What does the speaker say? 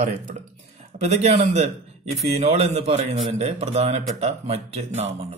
അറിയപ്പെടും. അപ്പൊ ഇതൊക്കെയാണ് എന്ത് ഈ ഫീനോൾ എന്ന് പറയുന്നതിന്റെ പ്രധാനപ്പെട്ട മറ്റ് നാമങ്ങൾ.